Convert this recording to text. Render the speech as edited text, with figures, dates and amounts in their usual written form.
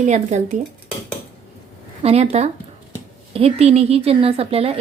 यात घालते आणि आता हे तिन्ही जिन्नस आपल्याला.